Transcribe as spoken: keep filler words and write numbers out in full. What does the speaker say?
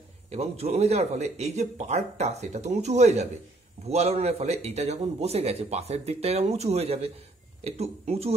এবং জমে যাওয়ার ফলে এই যে পাড়টা সেটা তো উঁচু হয়ে যাবে। ভূ আলোড়নের ফলে এইটা যখন বসে গেছে, পাশের দিকটা এরকম উঁচু হয়ে যাবে, একটু উঁচু।